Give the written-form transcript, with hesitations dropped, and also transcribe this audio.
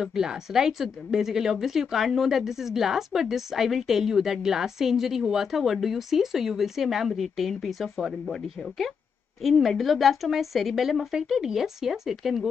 Of glass, right? So basically, obviously you can't know that this is glass, but this I will tell you that glass se injury hua tha. What do you see? So you will say, ma'am, retained piece of foreign body here, okay? In medulloblastoma, is cerebellum affected? Yes, yes, it can go.